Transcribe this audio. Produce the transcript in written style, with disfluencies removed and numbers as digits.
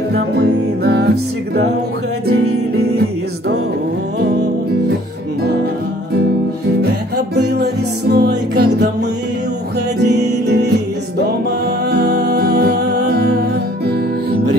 Когда мы навсегда уходили из дома. Это было весной, когда мы уходили из дома.